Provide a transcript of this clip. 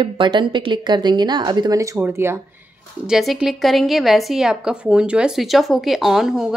Button पे click कर देंगे ना, अभी तो मैंने छोड़ दिया, जैसे क्लिक करेंगे वैसे ही आपका फ़ोन जो है स्विच ऑफ होके ऑन होगा।